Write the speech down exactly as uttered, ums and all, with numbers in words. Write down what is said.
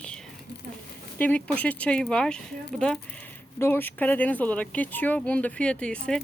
Demlik poşet çayı var. Bu da Doğuş Karadeniz olarak geçiyor. Bunun da fiyatı ise